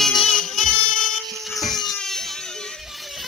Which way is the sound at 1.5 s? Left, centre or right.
Centre.